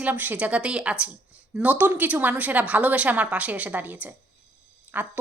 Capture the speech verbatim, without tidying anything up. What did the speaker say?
সে জায়গাতেই আছি। নতুন কিছু মানুষেরা ভালোবেসে আমার পাশে এসে দাঁড়িয়েছে। আর।